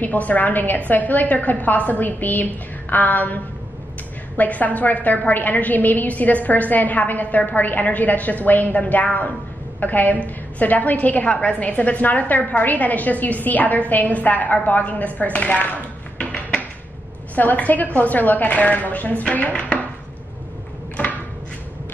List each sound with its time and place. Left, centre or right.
0.0 s a woman's voice: left
4.4 s a woman's voice: left
17.4 s a woman's voice: left